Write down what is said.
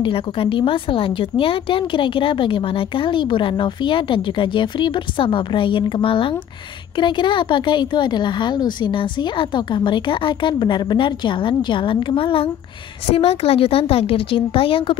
Dilakukan Dimas selanjutnya dan kira-kira bagaimanakah liburan Novia dan juga Jeffrey bersama Brian ke Malang? Kira-kira apakah itu adalah halusinasi ataukah mereka akan benar-benar jalan-jalan ke Malang? Simak kelanjutan Takdir Cinta yang.